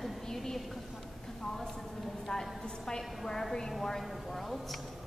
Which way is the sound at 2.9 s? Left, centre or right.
Centre.